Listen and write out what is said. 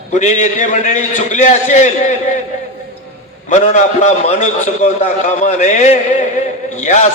कुणी नेते मंडळी चुकले असेल म्हणून आपला माणूस चुकवता कामा नये. या.